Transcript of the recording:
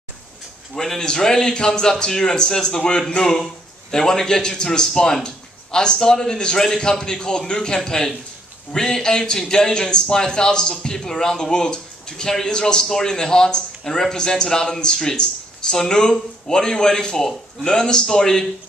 When an Israeli comes up to you and says the word "Nu," they want to get you to respond. I started an Israeli company called Nu Campaign. We aim to engage and inspire thousands of people around the world to carry Israel's story in their hearts and represent it out in the streets. So Nu, what are you waiting for? Learn the story.